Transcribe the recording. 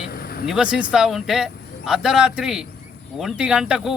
నివసిస్తూ ఉంటే అర్ధరాత్రి 1 గంటకు.